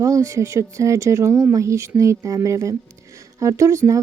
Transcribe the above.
Здавалося, що це джерело магічної темряви. Артур знав.